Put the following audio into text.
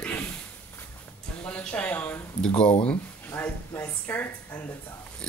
I'm gonna try on the gown, my skirt and the top.